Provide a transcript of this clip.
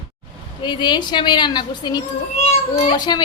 এই যে শ্যামাই রান্না করছে নিতু, ও শ্যামাই।